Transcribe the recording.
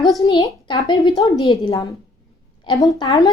কাগজ নিয়ে কাপের ভিতর দিয়ে দিলাম এবং তার।